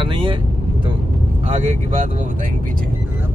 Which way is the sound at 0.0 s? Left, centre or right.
Centre.